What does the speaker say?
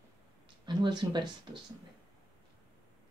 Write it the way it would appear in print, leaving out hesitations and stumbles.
అనవలసిన పరిస్థితి వస్తుంది.